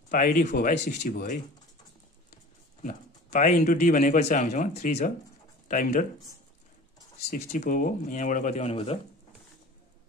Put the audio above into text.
Pi d 4 by 64 है। ल, पाई into D भनेको कति छ हामीसँग? 3 छ, डायमिटर 64 हो। यहाँबाट कति आउने भयो त?